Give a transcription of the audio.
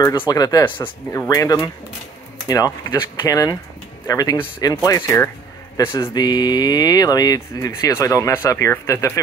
We're just looking at this random, you know, just Canon, everything's in place here. This is the, let me see it so I don't mess up here, the